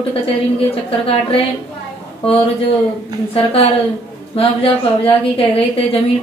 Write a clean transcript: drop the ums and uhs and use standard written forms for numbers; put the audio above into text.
कचहरी के चक्कर काट रहे हैं और जो सरकार मुआवजा फावजा की कह गई थी जमीन।